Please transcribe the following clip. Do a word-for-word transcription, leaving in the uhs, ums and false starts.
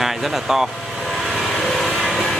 Hai rất là to.